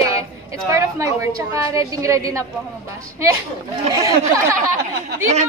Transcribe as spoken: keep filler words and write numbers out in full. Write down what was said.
It's part of my work. Tsaka ready ready na po ako mabash. Di.